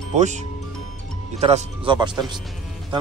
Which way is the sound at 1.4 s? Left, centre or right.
Centre.